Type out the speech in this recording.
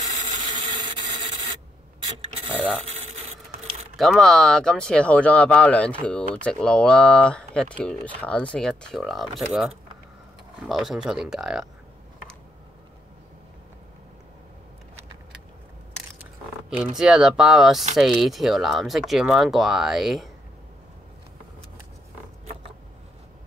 係啦。咁啊，今次嘅套裝啊包兩條直路啦，一條橙色，一條藍色啦，唔係好清楚點解啦。然之後就包咗四條藍色轉彎軌。